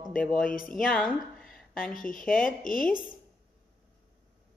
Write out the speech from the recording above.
The boy is young and his head is.